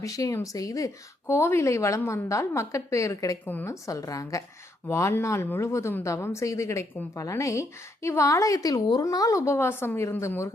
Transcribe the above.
அபிஷேகம் செய்து கோவிலை வலம் வந்தால் மக்கட்பேறு கிடைக்கும்னு சொல்றாங்க. வாழ்நாள் முழுவதும் தவம் செய்து கிடைக்கும் பலனை இவ்வாலயத்தில் ஒரு நாள் உபவாசம் இருந்து முருக.